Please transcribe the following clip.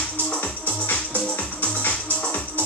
(no speech)